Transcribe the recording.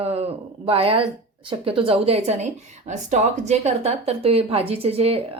वाया शक्यतो जाऊ द्यायचा नाही. स्टॉक जे करतात तर ते भाजीचे जे.